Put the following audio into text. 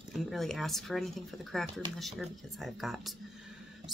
I didn't really ask for anything for the craft room this year because I've got